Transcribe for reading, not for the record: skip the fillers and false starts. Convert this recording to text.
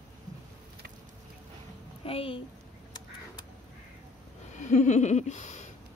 Hey.